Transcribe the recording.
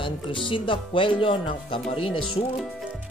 And Crisinda Cuello ng Camarines Sur.